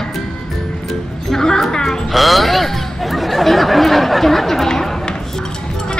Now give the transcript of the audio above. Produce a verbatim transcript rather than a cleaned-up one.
Nhỏ tay. Tí ngọc ngay chết nha bé. Cái